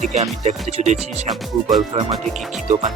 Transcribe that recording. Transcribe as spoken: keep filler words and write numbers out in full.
থেকে আমি দেখাতে চলেছি শ্যামপুর বলখেলার মাঠে কী কী দোকান।